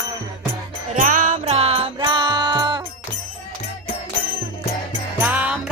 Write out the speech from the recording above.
Ram Ram Ram Ram.